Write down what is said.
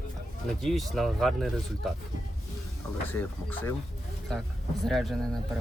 Надіюсь на гарний результат. Алексеєв Максим. Так, заряджений на перемогу.